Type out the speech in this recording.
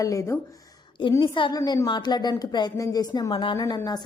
లేదు. ఎన్నిసార్లు నేను మాట్లాడడానికి ప్రయత్నం చేసినా మా నాన్న నన్ను అసలు.